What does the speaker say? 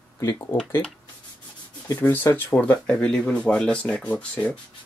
Click OK. It will search for the available wireless networks here.